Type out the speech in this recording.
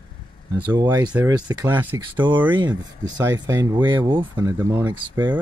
As always, there is the classic story of the Southend werewolf and a demonic spirit.